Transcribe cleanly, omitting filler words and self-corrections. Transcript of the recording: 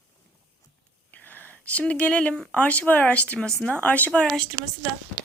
Şimdi gelelim arşiv araştırmasına. Arşiv araştırması da